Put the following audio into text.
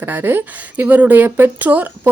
இவருடைய பெற்றோர்.